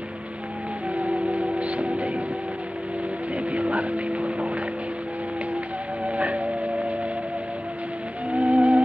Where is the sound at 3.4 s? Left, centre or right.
Right.